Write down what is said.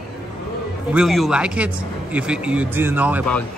Will you like it if you didn't know about